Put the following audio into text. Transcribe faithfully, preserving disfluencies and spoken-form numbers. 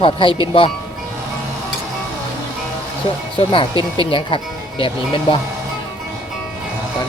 ทอดไข่เป็นบ่ ส่วนส่วนมากเป็นเป็นหยังครับ แบบนี้แม่นบ่ ตอน